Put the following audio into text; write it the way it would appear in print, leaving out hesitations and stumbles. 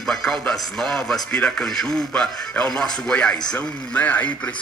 Caldas Novas, Piracanjuba, é o nosso Goiásão, né? Aí